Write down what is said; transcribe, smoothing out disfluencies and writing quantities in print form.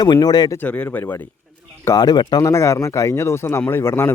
മുന്നോടിയായിട്ട് ചെറിയൊരു പരിപാടി. കാട് വെട്ടാൻ തന്നെ കാരണം കഴിഞ്ഞ ദിവസം നമ്മൾ ഇവിടെ നിന്നാണ്.